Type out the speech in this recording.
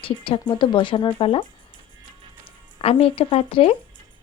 ঠিকঠাক মতো বসানোর পালা। আমি একটা পাত্রে